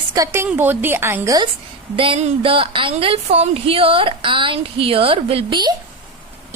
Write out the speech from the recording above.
Cutting both the angles, then the angle formed here and here will be